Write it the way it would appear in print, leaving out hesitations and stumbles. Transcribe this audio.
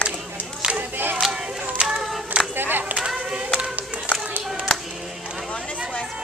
Step back. Step back. Come on this way.